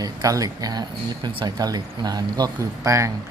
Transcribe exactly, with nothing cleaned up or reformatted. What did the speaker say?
garlic นะฮะอันนี้เป็นใส่ garlic นะนี่ก็คือแป้ง